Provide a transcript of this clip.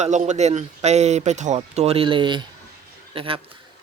ลงประเด็นไปถอดตัวรีเลย์ นะครับ